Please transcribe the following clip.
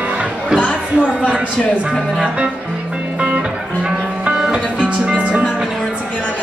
Lots more fun shows coming up. We're going to feature Mr. Henry Lawrence again on